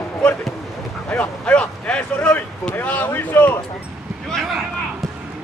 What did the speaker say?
Fuerte. Ahí va, ahí va. Eso, Robbie. Ahí va, Wilson.